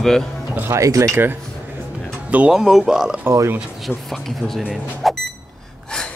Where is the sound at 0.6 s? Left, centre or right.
Right.